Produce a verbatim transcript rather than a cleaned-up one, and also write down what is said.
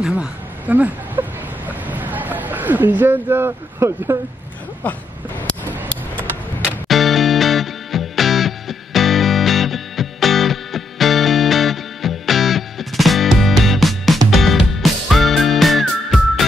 的吗？真的。你先这样，我先。